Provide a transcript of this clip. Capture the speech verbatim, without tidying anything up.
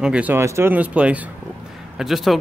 Okay, so I stood in this place. I just told